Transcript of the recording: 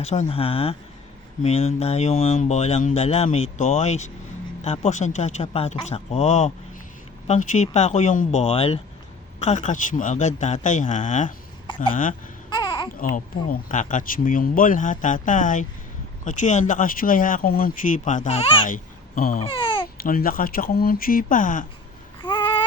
Son ha, meron tayong ang bolang dala, may toys. Tapos nagtsatsapatos ako. Pag sipa ko yung ball, kakatch mo agad, tatay, ha? Ha? Opo, kakatch mo yung ball ha, tatay. Kasi ang lakas kaya akong ang sipa, tatay. Oh, ang lakas akong ang sipa.